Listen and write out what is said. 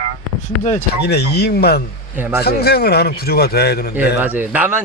순전히 자기네 이익만 예, 맞아요. 상생을 하는 구조가 돼야 되는데. 예, 맞아요. 나만.